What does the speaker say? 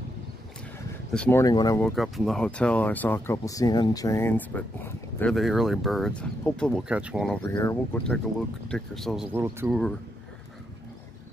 This morning when I woke up from the hotel, I saw a couple CN trains, but they're the early birds. Hopefully we'll catch one over here. We'll go take a look, take ourselves a little tour.